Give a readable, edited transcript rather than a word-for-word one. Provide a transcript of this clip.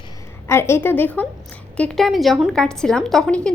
আর এই তো দেখুন, কেকটা আমি যখন কাটছিলাম তখনই কিন্তু।